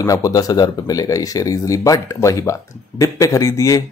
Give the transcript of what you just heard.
में आपको 10,000 रुपये मिलेगा ये share easily. But वही बात, डिप पे खरीदिए।